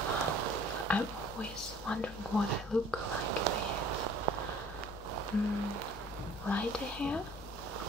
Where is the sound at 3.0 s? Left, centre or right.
Right.